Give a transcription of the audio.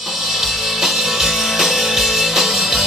(no speech)